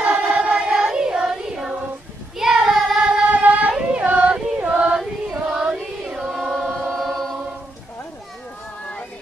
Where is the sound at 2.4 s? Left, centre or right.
Centre.